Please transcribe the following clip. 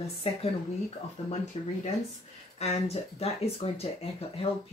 The second week of the monthly readings, and that is going to help.